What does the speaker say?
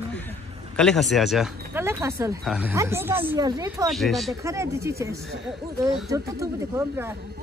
དཀའ་ལས་ཁག་སོང་ཨ་ཅག་དཀའ་ལས་ཁག་སོང་། དེ་ག་ལ་ཡ་རེ་ཐོག་དེ་ག་དེ་ཁ་རས་འདི་ཅི་བྱས། ཇོ་ཏོ་ཐུབ་དེ་གོམ་ར།